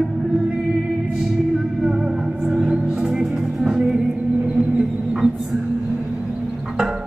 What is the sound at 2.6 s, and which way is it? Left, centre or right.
Music, centre.